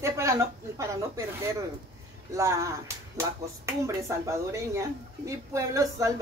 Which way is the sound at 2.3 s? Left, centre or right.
Centre.